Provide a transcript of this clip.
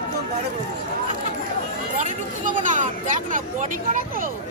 ঘরে ঢুকতে দেবো না, দেখ না বডি করা তো।